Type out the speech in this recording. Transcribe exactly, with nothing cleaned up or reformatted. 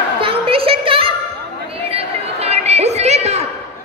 Foundation का। उसके बाद।